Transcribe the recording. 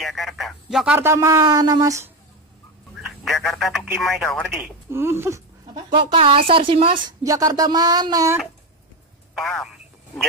Jakarta. Jakarta mana, Mas? Jakarta Pukimai kau ngerti? Kok kasar sih, Mas? Jakarta mana? Paham.